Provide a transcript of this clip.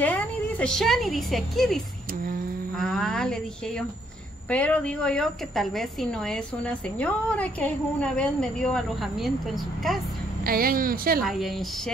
Shani dice, Shani dice, aquí dice. Ah, le dije yo. Pero digo yo que tal vez si no es una señora que una vez me dio alojamiento en su casa. Allá en Xela. Allá en Xela.